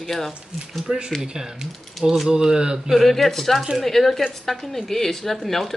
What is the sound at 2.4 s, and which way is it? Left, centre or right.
Speech, centre.